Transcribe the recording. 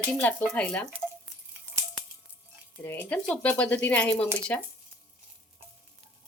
लागतो खायला. तर एकदम सोप्या पद्धतीने आहे मम्मीच्या.